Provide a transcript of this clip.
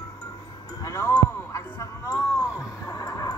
Alo, anh Sâm.